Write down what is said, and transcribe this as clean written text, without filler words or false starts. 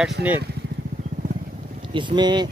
Snake इसमें।